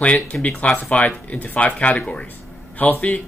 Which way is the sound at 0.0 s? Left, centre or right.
Left.